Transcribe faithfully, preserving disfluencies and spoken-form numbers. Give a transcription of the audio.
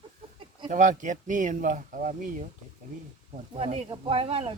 แต่ว่าเกตมีเห็นบ่แต่ว่ามีอยู่เกตก็มีงวด วันนี้ก็ปล่อยมาแล้ว